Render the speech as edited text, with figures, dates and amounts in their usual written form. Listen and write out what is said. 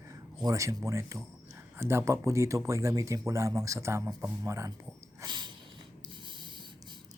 orasyon po nito. At dapat po dito po ay gamitin po lamang sa tamang pamamaraan po.